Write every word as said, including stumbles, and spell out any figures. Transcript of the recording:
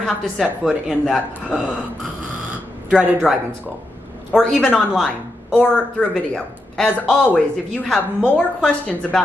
Have to set foot in that dreaded driving school, or even online, or through a video. As always, if you have more questions about